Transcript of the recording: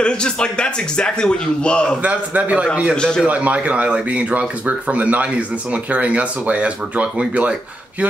And it's just like, that's exactly what you love. That'd be like me. That'd be like Mike and I like being drunk because we're from the 90s and someone carrying us away as we're drunk, and we'd be like, you